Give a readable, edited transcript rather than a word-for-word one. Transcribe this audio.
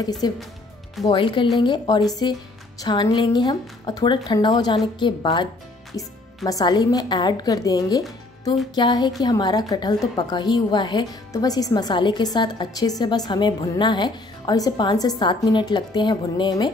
इसे बॉईल कर लेंगे और इसे छान लेंगे हम, और थोड़ा ठंडा हो जाने के बाद इस मसाले में ऐड कर देंगे। तो क्या है कि हमारा कटहल तो पका ही हुआ है, तो बस इस मसाले के साथ अच्छे से बस हमें भुनना है और इसे 5 से 7 मिनट लगते हैं भुनने में।